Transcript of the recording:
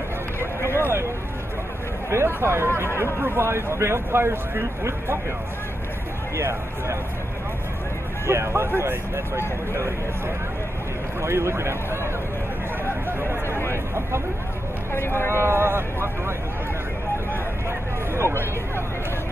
Come on. Vampire, an improvised vampire spoof with puppets. Yeah. Yeah, well, that's what I told Cody. I said, Why are you looking at me? I'm coming. How many more days? Left or right? Go right.